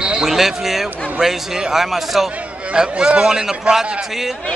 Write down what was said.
We live here, we raised here. I myself was born in the projects here.